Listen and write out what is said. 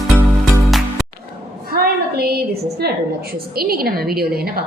Hi மக்களே, this is Laddu Lakshu's. இன்றைக்கி நம்ம வீடியோவில் என்ன பார்க்க